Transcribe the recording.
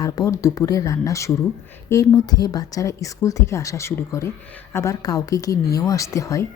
তারপর দুপুরের রান্না শুরু। এর মধ্যে বাচ্চারা স্কুল থেকে আসা শুরু করে, আবার কাউকে গিয়ে নিয়েও আসতে হয়।